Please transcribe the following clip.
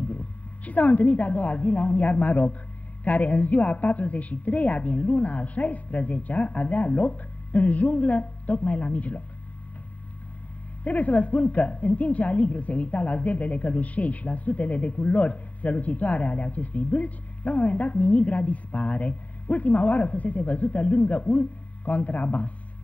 Și s-au întâlnit a doua zi la un iarmaroc, care în ziua a 43-a din luna a 16-a avea loc în junglă, tocmai la mijloc. Trebuie să vă spun că, în timp ce Aligru se uita la zebrele călușei și la sutele de culori strălucitoare ale acestui bâlci, la un moment dat Ninigra dispare. Ultima oară fusese văzută lângă un contrabas.